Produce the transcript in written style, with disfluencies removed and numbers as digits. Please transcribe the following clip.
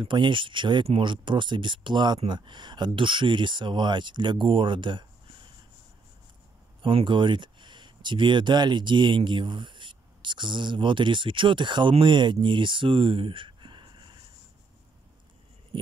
Понять, что человек может просто бесплатно от души рисовать для города. Он говорит, тебе дали деньги, вот и рисуй. Чё ты холмы одни рисуешь?